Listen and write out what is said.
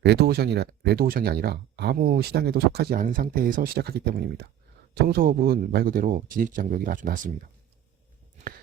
레드오션이 아니라 아무 시장에도 속하지 않은 상태에서 시작하기 때문입니다. 청소업은 말 그대로 진입장벽이 아주 낮습니다.